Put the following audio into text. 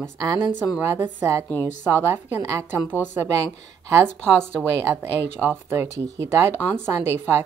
And in some rather sad news, South African actor Mpho Sebeng has passed away at the age of 30. He died on Sunday, 5